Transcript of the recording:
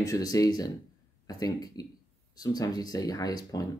Through the season, I think sometimes you'd say your highest point.